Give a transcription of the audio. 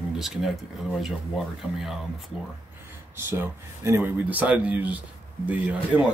Disconnect it, otherwise you have water coming out on the floor. So anyway, we decided to use the inlet.